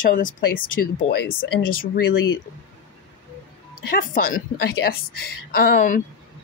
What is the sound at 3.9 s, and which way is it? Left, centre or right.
A woman's voice, left.